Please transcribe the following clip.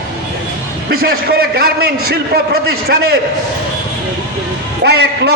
বিশেষ করে গার্মেন্ট শিল্প প্রতিষ্ঠানের কয়েক লক্ষ।